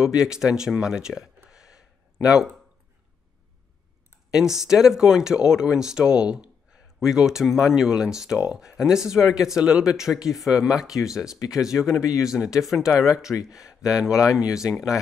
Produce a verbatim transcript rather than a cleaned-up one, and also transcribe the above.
Adobe Extension Manager. Now, instead of going to auto install, we go to manual install. And this is where it gets a little bit tricky for Mac users because you're gonna be using a different directory than what I'm using, and I